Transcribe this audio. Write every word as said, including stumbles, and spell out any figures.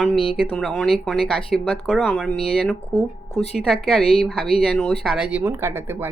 আমার মেয়েকে তোমরা অনেক অনেক আশীর্বাদ করো, আমার মেয়ে যেন খুব খুশি থাকে আর এইভাবেই যেন ও সারা জীবন কাটাতে পারে।